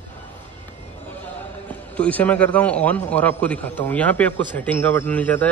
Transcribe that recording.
तो इसे मैं करता हूँ ऑन और आपको दिखाता हूँ। यहाँ पे आपको सेटिंग का बटन मिल जाता है।